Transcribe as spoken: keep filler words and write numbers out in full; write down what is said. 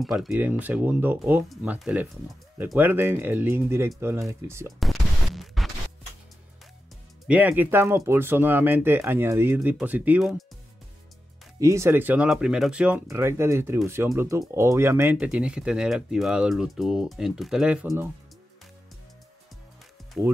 Compartir en un segundo o más teléfono. Recuerden el link directo en la descripción. Bien, aquí estamos. Pulso nuevamente añadir dispositivo y selecciono la primera opción, red de distribución Bluetooth. Obviamente tienes que tener activado el Bluetooth en tu teléfono.